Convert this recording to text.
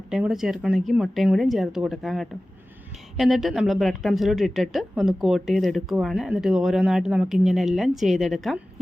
മുട്ടയും കൂടെ ചേർക്കണമെങ്കിൽ മുട്ടയും കൂടെയും ചേർത്ത് കൊടുക്കാം കേട്ടോ. എന്നിട്ട് നമ്മൾ ബ്രെഡ് ക്രംസിലോട്ട് ഇട്ടിട്ട് ഒന്ന് കോട്ട് ചെയ്തെടുക്കുവാണ്. എന്നിട്ട് ഇത് ഓരോന്നായിട്ട് നമുക്കിങ്ങനെ എല്ലാം ചെയ്തെടുക്കാം.